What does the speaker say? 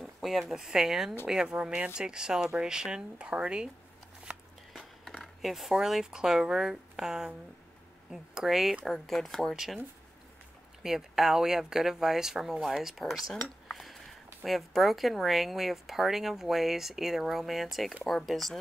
We have the fan. We have romantic celebration party. We have four-leaf clover, great or good fortune. We have owl. We have good advice from a wise person. We have broken ring. We have parting of ways, either romantic or business.